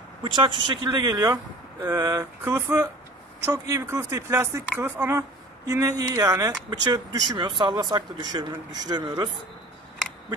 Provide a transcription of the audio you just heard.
Bıçak şu şekilde geliyor. Kılıfı çok iyi bir kılıf değil. Plastik kılıf ama yine iyi yani. Bıçağı düşmüyor. Sallasak da düşüremiyoruz.